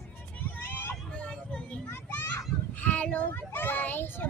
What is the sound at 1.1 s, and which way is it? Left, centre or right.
Vehicle, centre.